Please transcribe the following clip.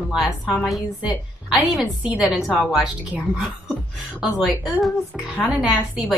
Last time I used it, I didn't even see that until I watched the camera. I was like, ooh, it's kind of nasty, but